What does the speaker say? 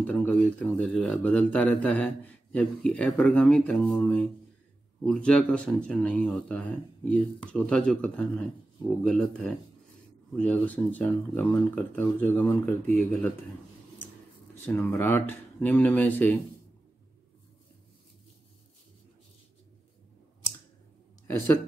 तरंग का वेग तरंग दैर्ध्य बदलता रहता है, जबकि अप्रगामी तरंगों में ऊर्जा का संचरण नहीं होता है। ये चौथा जो कथन है वो गलत है। ऊर्जा का संचरण गमन करता है, ऊर्जा गमन करती है, गलत है। क्वेश्चन नंबर 8, निम्न में से असत्य।